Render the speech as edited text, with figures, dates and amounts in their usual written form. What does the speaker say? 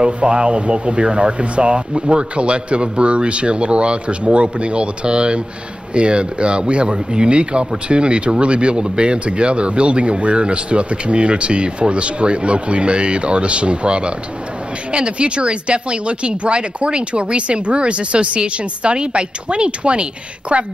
Profile of local beer in Arkansas. We're a collective of breweries here in Little Rock. There's more opening all the time. And we have a unique opportunity to really be able to band together, building awareness throughout the community for this great locally made artisan product. And the future is definitely looking bright, according to a recent Brewers Association study. By 2020, craft